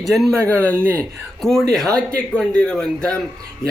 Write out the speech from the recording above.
ಜನ್ಮಗಳಲ್ಲಿ ಕೂಡಿ ಹಾಕಿಕೊಂಡಿರುವಂಥ.